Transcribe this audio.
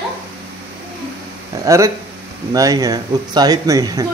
अरे नहीं है, उत्साहित नहीं है।